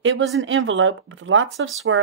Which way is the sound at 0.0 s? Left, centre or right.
Right.